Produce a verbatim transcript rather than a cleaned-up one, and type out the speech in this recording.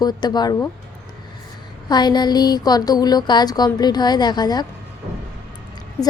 করতে পারবো। ফাইনালি কতগুলো কাজ কমপ্লিট হয় দেখা যাক।